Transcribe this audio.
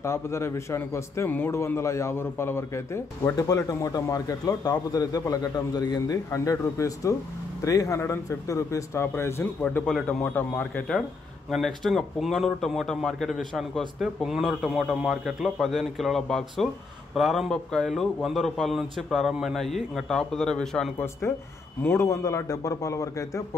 Top ధర విషయానికి వస్తే 350 రూపాయల వరకు అయితే వడ్డిపల్లి టమోటా మార్కెట్లో టాప్ ధర అయితే పలకటం జరిగింది. 100 rupees to 350 rupees top price in Vaddipalli tomato market. ఇంకా నెక్స్ట్ ఇంకా పుంగనూరు టమోటా మార్కెట్ విషయానికి వస్తే పుంగనూరు టమోటా మార్కెట్లో 15 కిలోల బాక్సు ప్రారంభ కాయలు 100 రూపాయల నుంచి ప్రారంభమైనాయి. ఇంకా టాప్ ధర విషయానికి వస్తే 370 రూపాయల వరకు అయితే.